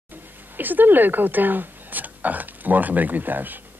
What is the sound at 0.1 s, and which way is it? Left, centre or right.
Speech, right.